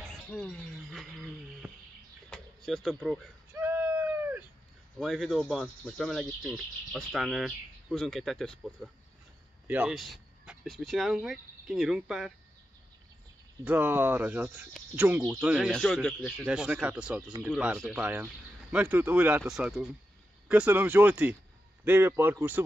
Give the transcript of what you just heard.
Sziasztok, brók! A mai videóban most bemelegítünk, aztán húzunk egy tetőspotra. Ja. És mit csinálunk még? Kinyírunk pár darazsat. Dzsongót, nagyon Nem is ijesztő. öldöklés, De elsőnek átaszaltozunk egy párat a pályán. Meg tudta újra átaszaltozni. Köszönöm, Zsolti! DV Parkour.